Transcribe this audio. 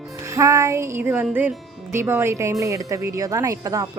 Hi, இது வந்து தீபாவளி டைமில் எடுத்த வீடியோ தான். நான் இப்போ தான்.